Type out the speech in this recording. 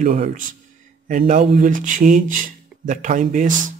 kilohertz. And now we will change the time base.